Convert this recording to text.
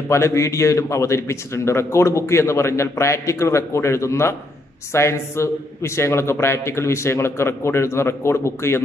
പല വീഡിയോയിലും അവതരിപ്പിച്ചിട്ടുണ്ട്. റെക്കോർഡ് ബുക്ക് എന്ന് പറഞ്ഞാൽ പ്രാക്ടിക്കൽ റെക്കോർഡ് എഴുതുന്ന, സയൻസ് വിഷയങ്ങളൊക്കെ പ്രാക്ടിക്കൽ വിഷയങ്ങളൊക്കെ റെക്കോർഡ് എഴുതുന്ന റെക്കോർഡ് ബുക്ക്.